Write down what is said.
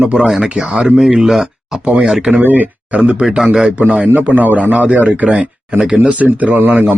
போறான், எனக்கு யாருமே இல்ல, அப்பாவும் ஏற்கனவே இறந்து போயிட்டாங்க, இப்ப நான் என்ன பண்ண, ஒரு அனாதையா இருக்கிறேன், எனக்கு என்ன செய்யணும் தெரியல, எங்க